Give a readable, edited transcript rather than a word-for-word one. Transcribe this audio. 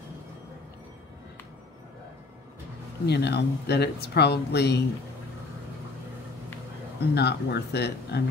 You know, that it's probably not worth it. I